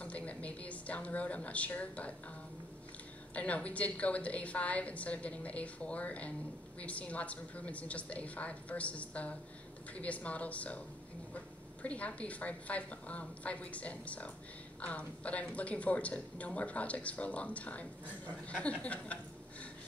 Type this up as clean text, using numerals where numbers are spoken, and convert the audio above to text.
Something that maybe is down the road, I'm not sure, but I don't know. We did go with the A5 instead of getting the A4, and we've seen lots of improvements in just the A5 versus the previous model, so I mean, we're pretty happy 5 weeks in, so, but I'm looking forward to no more projects for a long time.